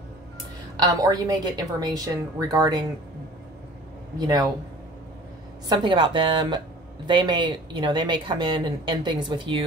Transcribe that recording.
Or you may get information regarding, you know, something about them. They may, you know, they may come in and end things with you.